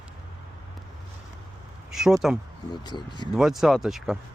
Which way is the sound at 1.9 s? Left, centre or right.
Centre.